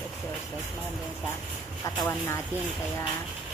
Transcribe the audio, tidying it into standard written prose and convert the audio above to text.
Exercise, maganda yan sa katawan natin. Kaya